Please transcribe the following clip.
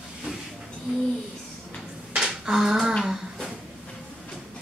This. Ah.